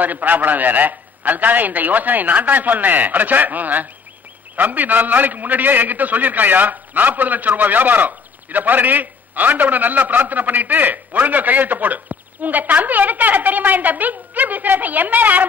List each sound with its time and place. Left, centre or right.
0.0 s a man's voice: right